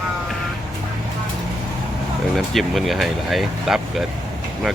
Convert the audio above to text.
น้ำจิ้มมันก็ให้หลายตับก็